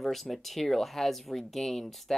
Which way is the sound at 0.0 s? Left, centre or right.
Centre.